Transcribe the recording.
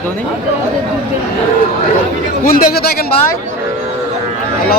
কোন দেশে থাকেন ভাই?